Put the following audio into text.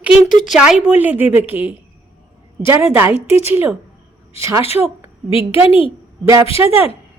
কিন্তু চাই বললে দেবে কে? যারা দায়িত্বে ছিল, শাসক, বিজ্ঞানী, ব্যবসাদার।